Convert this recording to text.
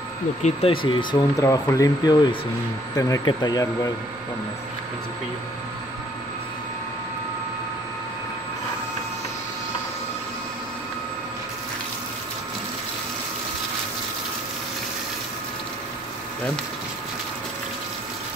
Lo quita y se hizo un trabajo limpio y sin tener que tallar luego con el cepillo. ¿Ven?